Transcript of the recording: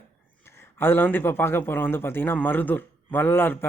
அதில் வந்து இப்போ பார்க்க போகிறோம் வந்து பார்த்திங்கன்னா மருதூர் வள்ளலார்.